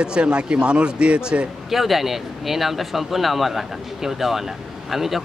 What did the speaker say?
নাকি মানুষ দিয়েছে? কেউ দেয়নি, এই নামটা সম্পূর্ণ আমার রাখা, কেউ দেওয়া না। আমি যখন